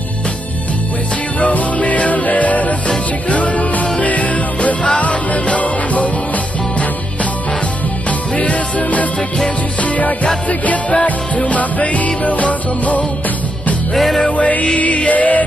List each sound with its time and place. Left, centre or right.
1.4 s music: left
8.4 s music: left
11.4 s music: left
13.9 s music: centre
14.3 s music: left